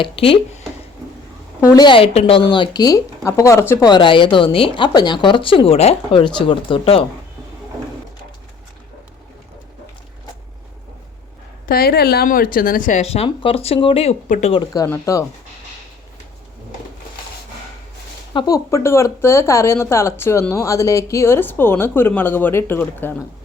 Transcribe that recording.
ഇളക്കി പുളിയായിട്ടുണ്ടോയെന്ന് നോക്കി. അപ്പോൾ കുറച്ച് പോരായ തോന്നി. അപ്പോൾ ഞാൻ കുറച്ചും കൂടെ ഒഴിച്ചു കൊടുത്തു കേട്ടോ. തൈരെല്ലാം ഒഴിച്ചതിന് ശേഷം കുറച്ചും കൂടി ഉപ്പിട്ട് കൊടുക്കുകയാണ് കേട്ടോ. അപ്പോൾ ഉപ്പിട്ട് കൊടുത്ത് കറിയൊന്ന് തിളച്ച് വന്നു. അതിലേക്ക് ഒരു സ്പൂണ് കുരുമുളക് പൊടി ഇട്ട് കൊടുക്കുകയാണ്.